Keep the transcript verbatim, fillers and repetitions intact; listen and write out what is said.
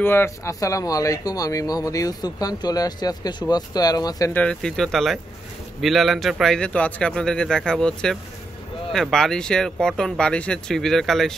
Viewers, আসসালামু আলাইকুম। আমি মোহাম্মদ ইউসুফ খান চলে আসছি আজকে সুবাস্তু অ্যারোমা সেন্টারের তৃতীয় তলায় বিলাল এন্টারপ্রাইজে। তো আজকে আপনাদেরকে দেখাবো হচ্ছে হ্যাঁ বারিশের কটন বারিশের থ্রি পিসের কালেকশন।